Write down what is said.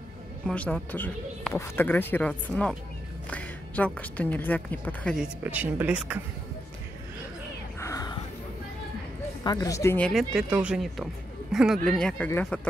Можно вот тоже пофотографироваться, но жалко, что нельзя к ней подходить очень близко. Ограждение ленты — это уже не то. Но для меня, как для фотографа.